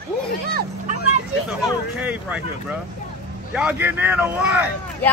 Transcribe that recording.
It's a whole cave right here, bro. You all getting in or what? Yeah.